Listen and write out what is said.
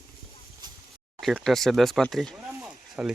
Tractor છે 1035 40.